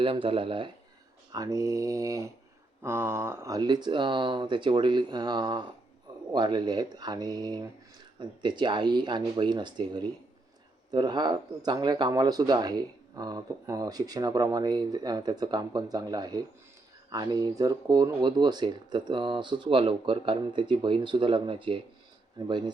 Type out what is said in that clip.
झालेला आहे आणि हल्लीच त्याचे वडील वारलेले आहेत आणि त्याची आई आणि बहीण असते घरी. तर हा चांगल्या कामालासुद्धा आहे. शिक्षणाप्रमाणे त्याचं काम पण चांगलं आहे. आणि जर कोण वधू असेल तर सुचवा लवकर, कारण त्याची बहीणसुद्धा लग्नाची आहे आणि बहिणीचं.